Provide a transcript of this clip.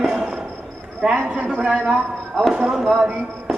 Thanks ఎందుకు నాయన, అవసరం నాది.